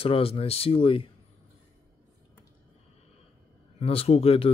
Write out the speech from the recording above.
С разной силой. Насколько это